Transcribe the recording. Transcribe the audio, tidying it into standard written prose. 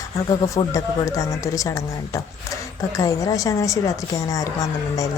അവർക്കൊക്കെ ഫുഡൊക്കെ കൊടുത്ത് അങ്ങനത്തെ ഒരു ചടങ്ങാണ് കേട്ടോ. അപ്പോൾ കഴിഞ്ഞ പ്രാവശ്യം അങ്ങനെ ശിവരാത്രിക്ക് അങ്ങനെ ആരും വന്നിട്ടുണ്ടായിരുന്നു.